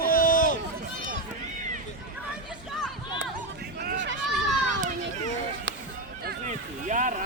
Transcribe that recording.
Позицію. Яра.